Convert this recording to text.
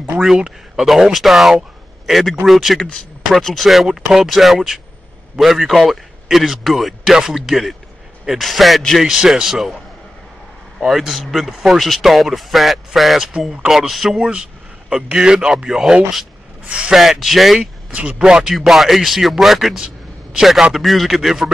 Grilled, the home style and the grilled chicken pretzel sandwich, pub sandwich, whatever you call it. It is good. Definitely get it. And Fat J says so. All right, this has been the first installment of Fat Fast Food Connoisseurs. Again, I'm your host, Fat J. This was brought to you by ACM Records. Check out the music and the information.